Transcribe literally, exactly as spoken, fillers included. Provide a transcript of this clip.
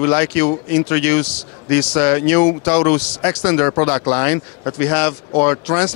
Would like you introduce this uh, new Taurus extender product line that we have, or trans.